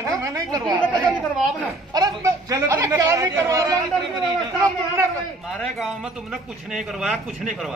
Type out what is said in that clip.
मैं नहीं करवा। नहीं करवा आपने। अरे क्या नहीं करवा रहा? हमारे गांव में तुमने कुछ नहीं करवाया, कुछ नहीं करवाया।